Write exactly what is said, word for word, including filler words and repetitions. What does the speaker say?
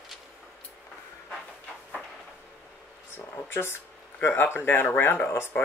So I'll just go up and down around it, I suppose.